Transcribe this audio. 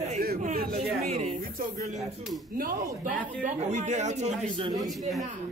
Yeah, we did let you know. We told Girlene too. No, don't. We did. I told you, Girlene. No, you did not.